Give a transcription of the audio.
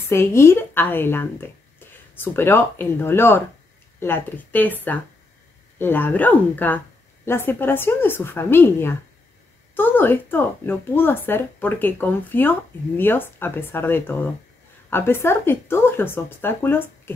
Seguir adelante. Superó el dolor, la tristeza, la bronca, la separación de su familia. Todo esto lo pudo hacer porque confió en Dios a pesar de todo, a pesar de todos los obstáculos que